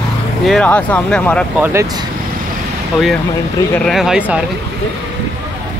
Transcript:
ये रहा सामने हमारा कॉलेज और ये हम एंट्री कर रहे हैं भाई सारे।